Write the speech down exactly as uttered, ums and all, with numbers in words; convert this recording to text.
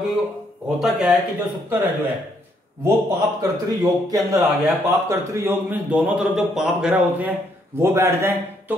होता क्या है कि जो शुक्र है जो है वो पाप कर्तरी योग के अंदर आ गया है। पाप कर्तरी योग में दोनों तरफ जो पाप ग्रह होते हैं वो बैठ जाएं तो।